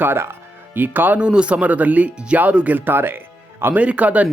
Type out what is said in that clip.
ಈ ಕಾನೂನು ಸಮರದಲ್ಲಿ ಯಾರು ಗೆಲ್ತಾರೆ? ಅಮೆರಿಕದ